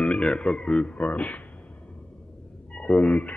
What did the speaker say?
เนี่ยก็คือความ คง